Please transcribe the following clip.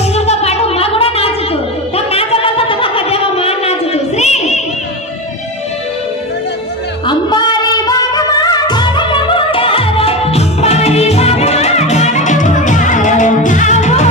पाटो मा गुडा नाचुचु। तम नाचो कलता तमा पद्यमा मा नाचुचु। श्री अंबारी बागमा। अंबारी बागमा।